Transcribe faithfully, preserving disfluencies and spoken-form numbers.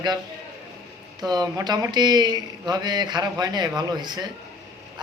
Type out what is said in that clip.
তো মোটামুটিভাবে খারাপ হয় না, ভালো হয়েছে।